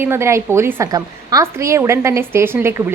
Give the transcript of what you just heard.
ചെയ്യുന്നതിനായി പോലീസ് സംഘം ആ സ്ത്രീയെ ഉടൻ തന്നെ സ്റ്റേഷനിലേക്ക് വിളിച്ചു.